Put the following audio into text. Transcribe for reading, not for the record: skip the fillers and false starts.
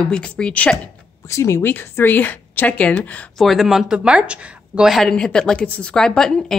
Week three check-in for the month of March. Go ahead and hit that like and subscribe button.